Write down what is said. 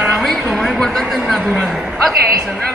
Para mí lo más importante es natural. Ok. Que se vea.